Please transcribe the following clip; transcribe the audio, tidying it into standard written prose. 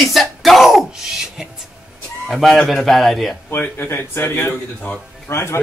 Set, go! Shit. That might have been a bad idea. Wait, okay, say it again. You don't get to talk. Ryan's about